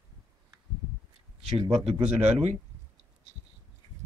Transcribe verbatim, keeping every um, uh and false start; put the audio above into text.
شيل برضو الجزء العلوي.